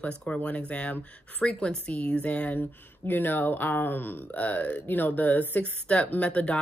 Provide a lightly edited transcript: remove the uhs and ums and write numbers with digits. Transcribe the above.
Plus Core 1 exam frequencies and, you know, the 6-step methodology.